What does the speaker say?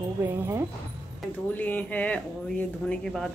हो गए हैं, धो लिए हैं और ये धोने के बाद।